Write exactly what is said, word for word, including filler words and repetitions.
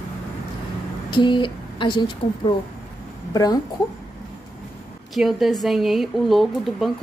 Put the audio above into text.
Que a gente comprou branco, que eu desenhei o logo do Banco.